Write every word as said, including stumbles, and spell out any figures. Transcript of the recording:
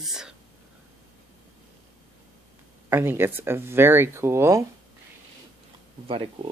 I think it's a very cool. Very cool.